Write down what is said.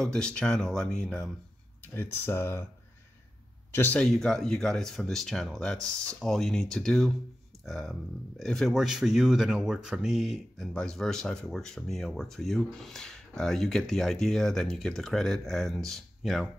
This channel, I mean, it's just say you got it from this channel. That's all you need to do. If it works for you, then it'll work for me, and vice versa. If it works for me, it'll work for you. You get the idea, then you give the credit, and you know.